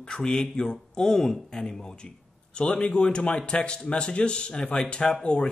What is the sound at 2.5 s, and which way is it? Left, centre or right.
Speech, left.